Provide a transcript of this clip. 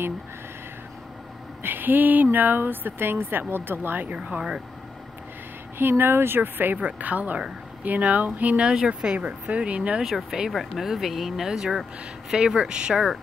He knows the things that will delight your heart. He knows your favorite color, you know. He knows your favorite food. He knows your favorite movie. He knows your favorite shirt.